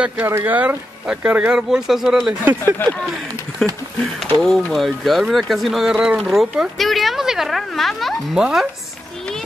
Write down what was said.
A cargar bolsas, órale. Oh my God, mira, casi no agarraron ropa. Deberíamos de agarrar más, ¿no? ¿Más? Sí.